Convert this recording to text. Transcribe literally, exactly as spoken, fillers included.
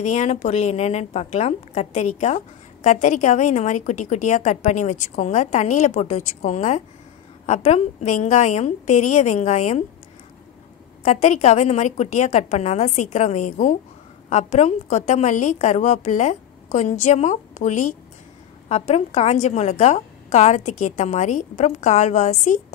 தேவையான பொருள் என்னென்னு பார்க்கலாம். கத்தரிக்காய் கத்தரிக்காவை இந்த மாதிரி குட்டி குட்டியாக கட் பண்ணி வச்சுக்கோங்க, தண்ணியில் போட்டு வச்சுக்கோங்க. அப்புறம் வெங்காயம், பெரிய வெங்காயம். கத்தரிக்காவை இந்த மாதிரி குட்டியாக கட் பண்ணால் தான் சீக்கிரம் வேகும். அப்புறம் கொத்தமல்லி, கருவேப்பிலை, கொஞ்சமாக புளி, அப்புறம் காஞ்ச மிளகா காரத்துக்கு ஏற்ற மாதிரி, அப்புறம் கால்வாசி.